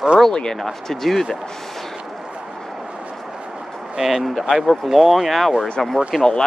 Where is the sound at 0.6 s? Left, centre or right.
Centre.